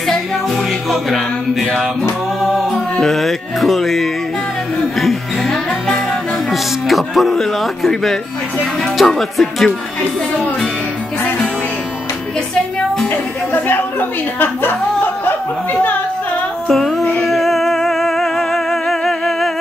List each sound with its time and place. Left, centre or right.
0.0 s music: centre
6.5 s music: centre
7.9 s speech: centre
8.8 s music: centre
13.7 s speech: left
16.6 s music: centre